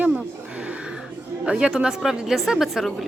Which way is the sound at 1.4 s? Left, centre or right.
Centre.